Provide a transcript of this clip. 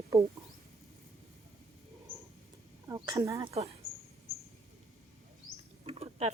ปลูก เอาคะน้าก่อน ผักกาด